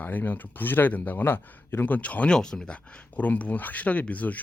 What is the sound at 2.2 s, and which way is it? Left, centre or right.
Speech, centre.